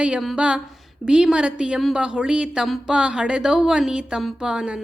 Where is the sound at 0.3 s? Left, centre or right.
Right.